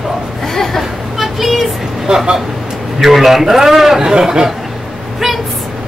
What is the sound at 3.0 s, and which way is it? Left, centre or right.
Speech, centre.